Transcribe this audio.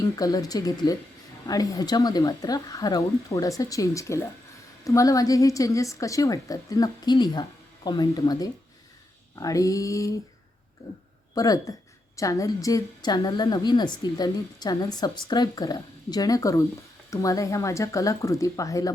Pink कलरचे घेतलेत आणि ह्याच्यामध्ये मात्र हा राऊंड थोडासा चेंज केला. तुम्हाला माझे हे चेंजेस कसे वाटतात ते नक्की लिहा कॉमेंटमध्ये. आणि परत जे चॅनलला नवीन असतील त्यांनी चॅनल सबस्क्राईब करा, जेणेकरून तुम्हाला ह्या माझ्या कलाकृती पाहायला.